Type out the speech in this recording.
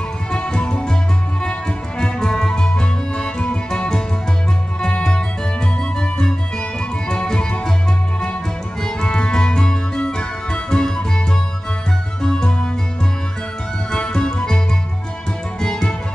(no speech)